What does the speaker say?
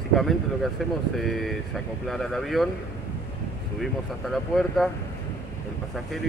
Básicamente lo que hacemos es acoplar al avión, subimos hasta la puerta, el pasajero.